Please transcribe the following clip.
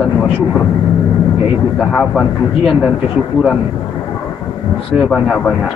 Wa syukur, yaitu tahapan pujian dan kesyukuran sebanyak-banyak.